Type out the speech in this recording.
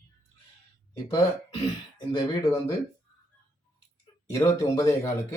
இப்போ இந்த வீடு வந்து 29.25க்கு.